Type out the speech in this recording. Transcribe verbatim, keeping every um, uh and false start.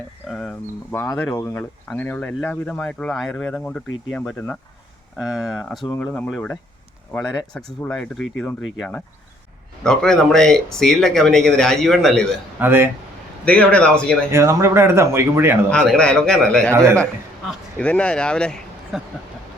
ഉം, വാതരോഗങ്ങൾ, അങ്ങനെയുള്ള എല്ലാവിധമായിട്ടുള്ള ആയുർവേദം കൊണ്ട് ട്രീറ്റ് ചെയ്യാൻ പറ്റുന്ന അസുഖങ്ങൾ നമ്മളിവിടെ വളരെ സക്സസ്ഫുള്ളായിട്ട് ട്രീറ്റ് ചെയ്തുകൊണ്ടിരിക്കുകയാണ്. ഡോക്ടറെ, നമ്മുടെ സീരിയലൊക്കെ അഭിനയിക്കുന്ന രാജീവേട്ടനല്ലേ ഇത്? അതെ. ഇദ്ദേഹം എവിടെയാണ് താമസിക്കുന്നത്? ഏ, നമ്മളിവിടെ അടുത്താ, മുരിക്കുമ്പുഴയാണ്. ആ, നിങ്ങളുടെ അയൽക്കാരനല്ലേ? അതെ, അതെ. ഇതെന്നാ രാവിലെ?